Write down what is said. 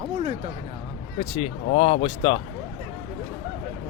몰려있다 그냥. 그렇지. 와, 멋있다.